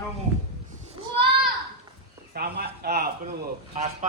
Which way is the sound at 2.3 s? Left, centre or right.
Right.